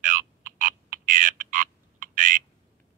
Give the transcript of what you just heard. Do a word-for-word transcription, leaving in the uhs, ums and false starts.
L O E A.